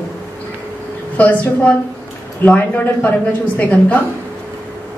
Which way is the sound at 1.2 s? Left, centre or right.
Centre.